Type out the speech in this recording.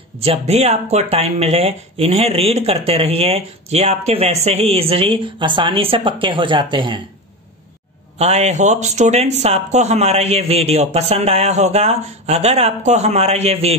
जब भी आपको टाइम मिले इन्हें रीड करते रहिए, ये आपके वैसे ही इजीली आसानी से पक्के हो जाते हैं। I hope students आपको हमारा ये वीडियो पसंद आया होगा। अगर आपको हमारा ये वीडियो